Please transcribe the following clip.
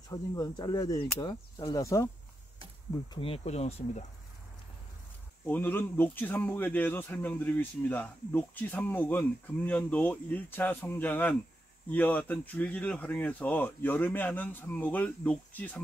처진 건 잘라야 되니까 잘라서 물통에 꽂아 놓습니다. 오늘은 녹지삽목에 대해서 설명드리고 있습니다. 녹지삽목은 금년도 1차 성장한 이어왔던 줄기를 활용해서 여름에 하는 삽목을 녹지